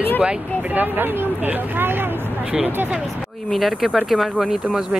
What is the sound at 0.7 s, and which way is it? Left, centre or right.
Speech, right.